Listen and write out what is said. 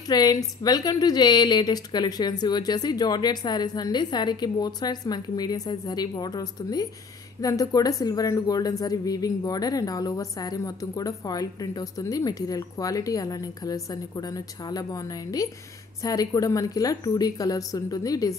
Friends, welcome to JA latest collections. ఇవి వచ్చేసి georgette saris అండి. శారీకి బోత్ సైడ్స్ మనకి medium size zari border వస్తుంది. ఇదంతా కూడా silver and golden zari weaving border and all over sari మొత్తం కూడా ఫాయిల్ ప్రింట్ వస్తుంది. మెటీరియల్ క్వాలిటీ అలానే కలర్స్ అన్ని కూడాను చాలా బాగున్నాయండి. శారీ కూడా మనకి ఇలా 2D colours ఉంటుంది.